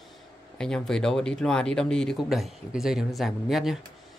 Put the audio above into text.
Anh em về đấu đít loa, đít âm đi, đi cúc đẩy. Cái dây này nó dài 1 mét nhé.